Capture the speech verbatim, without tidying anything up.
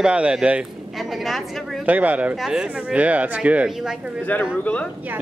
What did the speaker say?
A bite of that, Dave. And then that's arugula. Take a bite of it. That's some arugula. Yeah, that's right good. There. You like arugula? Is that arugula? Yeah.